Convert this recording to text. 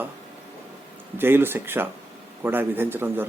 Jail శిక్ష కూడా విధించడం జరుగుతుంది.